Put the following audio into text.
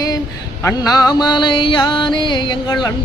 அண்ணாமலையானே எங்கள்.